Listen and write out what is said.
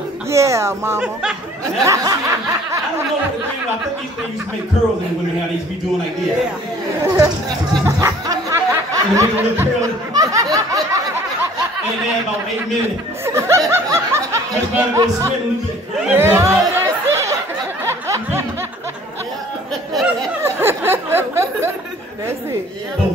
Yeah, mama. I don't know what the thing, I think these things used to make curls in women how they used to be doing like this. Yeah. And they make a little curl. And then about 8 minutes. Miss Ronnie go sweat a little bit. Yeah, that's it. That's it. But